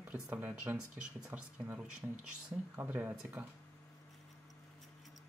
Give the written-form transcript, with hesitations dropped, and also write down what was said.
Представляет женские швейцарские наручные часы Адриатика.